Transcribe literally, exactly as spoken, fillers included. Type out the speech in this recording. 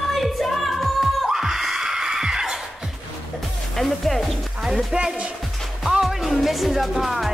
And the pitch. And the pitch. Oh, and he misses up high.